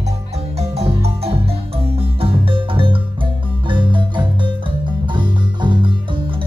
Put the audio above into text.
(no speech)